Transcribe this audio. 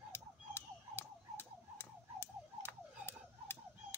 (no speech)